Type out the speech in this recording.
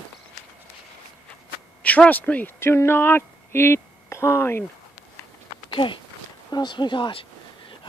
Trust me, do not eat pine. Okay, what else we got?